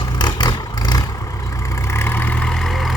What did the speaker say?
(no speech)